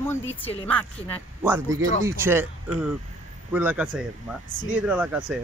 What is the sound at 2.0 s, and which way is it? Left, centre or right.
Speech, centre.